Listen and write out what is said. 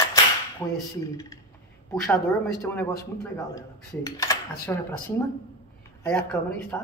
com esse puxador, mas tem um negócio muito legal dela. Você aciona para cima, aí a câmera está.